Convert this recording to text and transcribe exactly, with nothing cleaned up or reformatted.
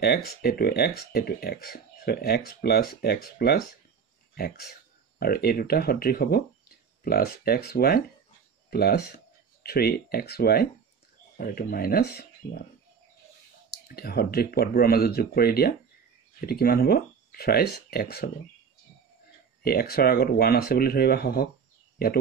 X, এইটো x, এইটো x. So x plus x plus x. আৰু এই দুটা সদৃশ হ'ব plus x y plus three x y আৰু এইটো মাইনাছ ওৱান। এতিয়া সদৃশ পদবোৰৰ মাজত যোগ কৰি দিয়া। এইটো কিমান হ'ব? থ্ৰাইছ এক্স হ'ব। এই এক্সৰ আগত ওৱান আছে বুলি ধৰিবা সহগ। ইয়াতো।